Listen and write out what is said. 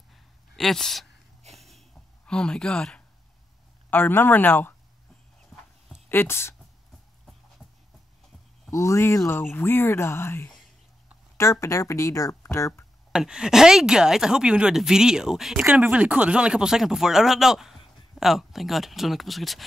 It's... Oh my god. I remember now. It's Leela Weirdeye. Derp derp derp derp. Hey guys, I hope you enjoyed the video. It's gonna be really cool. There's only a couple seconds before it. I don't know. Oh, thank God. There's only a couple seconds.